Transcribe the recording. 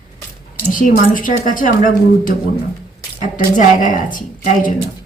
সেই মানুষটার কাছে আমরা গুরুত্বপূর্ণ একটা জায়গায় আছি, তাই জন্য।